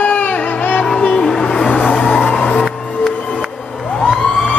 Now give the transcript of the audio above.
Me.